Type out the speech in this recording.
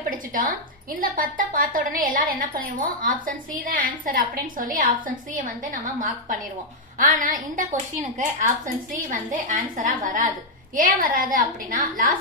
கண்டுபிடிச்சிட்டோம். இந்த 10 பார்த்த உடனே எல்லாரும் என்ன பண்ணிடுவோம், ஆப்ஷன் சி தான் ஆன்சர் அப்படின்னு சொல்லி ஆப்ஷன் சி வந்து நம்ம மார்க் பண்ணிடுவோம். ஆனா இந்த கொஸ்டினுக்கு ஆப்ஷன் சி வந்து ஆன்சரா வராது. ஏன் வராது அப்படின்னா லாஸ்ட்